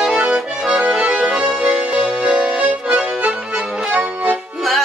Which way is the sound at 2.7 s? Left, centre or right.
Centre.